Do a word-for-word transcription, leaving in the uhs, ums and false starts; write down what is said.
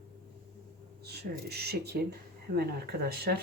Şöyle şu şekil hemen arkadaşlar.